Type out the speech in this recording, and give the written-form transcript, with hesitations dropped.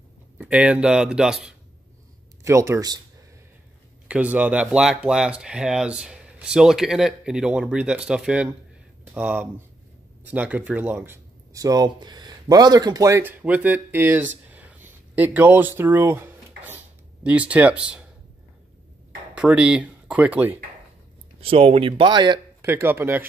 And the dust filters, because that Blackblast has silica in it, and you don't want to breathe that stuff in. It's not good for your lungs. So my other complaint with it is it goes through these tips pretty quickly. So when you buy it, pick up an extra.